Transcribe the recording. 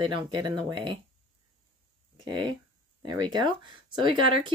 They don't get in the way. Okay, there we go. So we got our